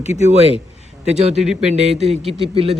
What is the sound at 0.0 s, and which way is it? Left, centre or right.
Speech, left.